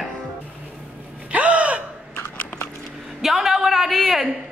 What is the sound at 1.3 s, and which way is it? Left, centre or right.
Gasp, right.